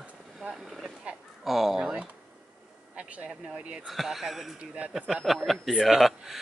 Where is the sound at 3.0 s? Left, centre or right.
Right.